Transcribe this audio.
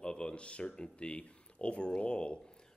Of uncertainty overall.